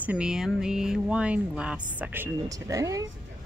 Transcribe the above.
To me in the wine glass section today.